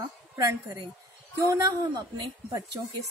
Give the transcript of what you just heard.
प्रण करें। क्यों ना हम अपने बच्चों के।